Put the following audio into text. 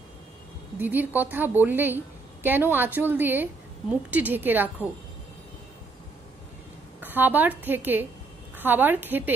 দিদির কথা বললেই কেন আঁচল দিয়ে মুখটি ঢেকে রাখো? খাবার খেতে।